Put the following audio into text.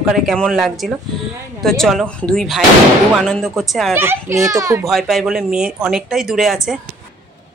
কেমন লাগছিল। তো চলো, দুই ভাই খুব আনন্দ করছে, আর মেয়ে তো খুব ভয় পায় বলে মেয়ে অনেকটাই দূরে আছে।